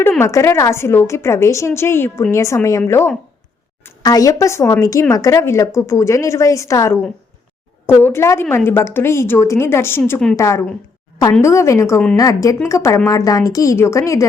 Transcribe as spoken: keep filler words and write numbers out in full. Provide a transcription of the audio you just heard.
మకర రాశిలోకి ప్రవేశించే ఈ పుణ్య సమయంలో అయ్యప్ప స్వామికి మకర విలక్కు పూజ నిర్వహిస్తారు. కోట్లాది మంది భక్తులు ఈ జ్యోతిని దర్శించుకుంటారు. పండుగ వెనుక ఉన్న ఆధ్యాత్మిక పరమార్థానికి ఇది ఒక నిదర్శనం.